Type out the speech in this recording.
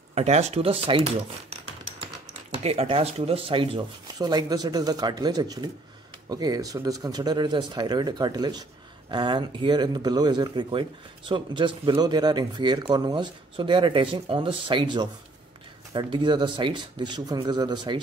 Attached to the sides of. Okay, attached to the sides of. So like this, it is the cartilage actually. Okay, so this consider it as thyroid cartilage, and here in the below is your cricoid. So just below there are inferior cornuas, so they are attaching on the sides of that. These are the sides, these two fingers are the sides.